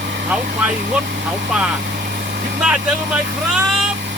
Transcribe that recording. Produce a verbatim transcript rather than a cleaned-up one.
เผาไฟงดเผาป่า คลิปหน้าเจอกันใหม่ครับ